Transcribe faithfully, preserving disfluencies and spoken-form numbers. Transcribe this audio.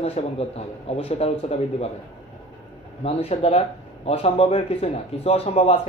সেবন করতে হবে, অবশ্যই তার উচ্চতা বৃদ্ধি পাবে। মানুষের দ্বারা অসম্ভবের কিছুই না, কিছু অসম্ভব আছে।